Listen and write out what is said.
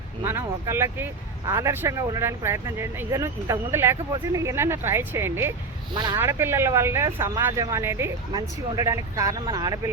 మనం ఒకళ్ళకి ఆదర్శంగా ఉండడానికి ప్రయత్నం చేయండి. ఇక ఇంతకుముందు లేకపోతే ఏదైనా ట్రై చేయండి. మన ఆడపిల్లల వల్లే సమాజం అనేది మంచిగా ఉండడానికి కారణం మన ఆడపిల్లలు.